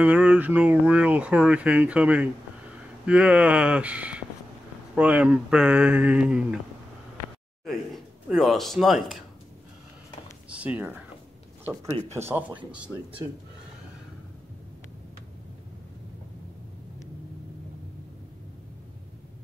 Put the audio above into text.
There is no real hurricane coming. Yes. Brian Bain. Hey, we got a snake. See here. It's a pretty pissed off looking snake too.